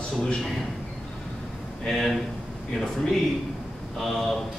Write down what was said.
Solution. And, you know, for me,